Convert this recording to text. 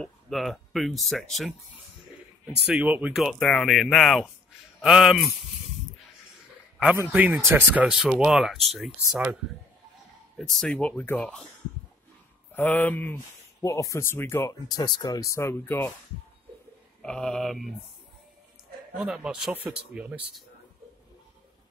The booze section and see what we got down here now. I haven't been in Tesco's for a while actually, so let's see what we got. What offers we got in Tesco? So we got not that much offer, to be honest.